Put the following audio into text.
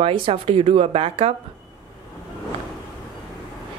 Device after you do a backup.